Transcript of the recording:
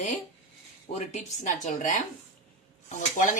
ஒரு டிப்ஸ் நான் சொல்றேன். உங்க குழந்தைங்க.